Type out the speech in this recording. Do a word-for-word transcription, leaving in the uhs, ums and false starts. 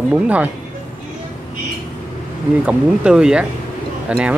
Bún thôi, như cọng bún tươi vậy á. Nè.